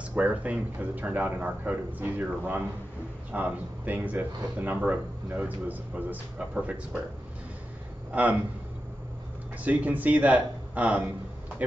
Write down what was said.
Square thing because it turned out in our code it was easier to run things if the number of nodes was a perfect square. So you can see that it